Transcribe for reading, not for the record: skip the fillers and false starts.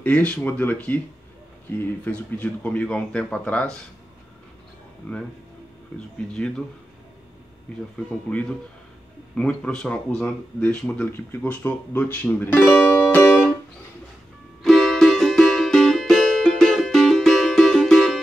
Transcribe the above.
Este modelo aqui, que fez o pedido comigo há um tempo atrás, né? Fez o pedido e já foi concluído. Muito profissional usando deste modelo aqui, porque gostou do timbre.